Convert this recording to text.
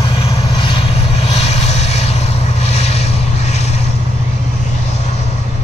(no speech)